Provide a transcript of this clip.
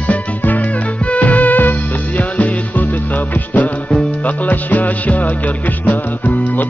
ܚܙܝܐ ܠܝ ܬܚܘܬ ܚܕ ܒܘܫܬܐ، ܒܩܠܐ ܫܝܫܐ ܓܪܓܘܫܬܐ، ܛܠܒ